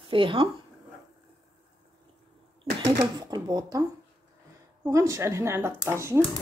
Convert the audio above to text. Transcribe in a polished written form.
فيها، نحيدهم فوق البوطه وغنشعل هنا على الطاجين.